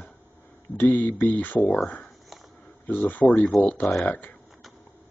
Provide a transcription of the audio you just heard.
DB4, which is a 40 volt DIAC.